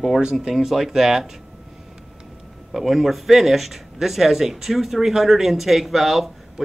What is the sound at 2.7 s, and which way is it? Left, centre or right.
Speech, centre.